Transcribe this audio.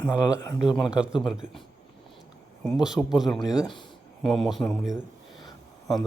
நல்லா இல்லை, ரெண்டு விதமான கருத்தும் இருக்குது. ரொம்ப சூப்பர்னு சொல்ல முடியாது, ரொம்ப மோசம்னு சொல்ல முடியாது. அந்த.